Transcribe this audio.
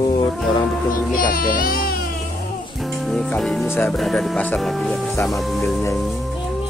Orang bikin ini kakek. Ini kali ini saya berada di pasar lagi ya bersama bumilnya ini.